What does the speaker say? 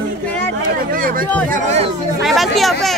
Ahí va el tío Fe.